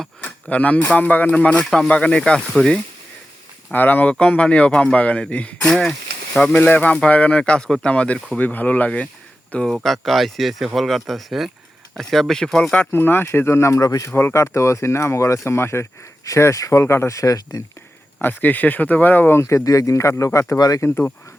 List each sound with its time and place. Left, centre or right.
0.4 s speech: centre
9.8 s speech: centre
12.9 s speech: left
14.1 s speech: left
18.2 s speech: left
19.4 s speech: left